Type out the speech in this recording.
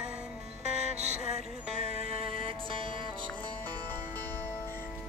Şerbet içer.